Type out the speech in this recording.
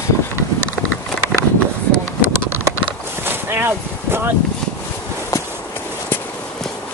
Ow, God.